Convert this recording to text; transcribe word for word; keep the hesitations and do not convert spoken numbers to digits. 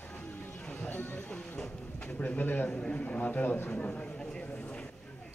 ఇప్పుడు ఎమ్మెల్యే గారిని మాట్లాడవలసింది.